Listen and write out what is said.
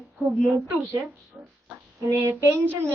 ખૂબ મોટું છે અને પેન છે ને.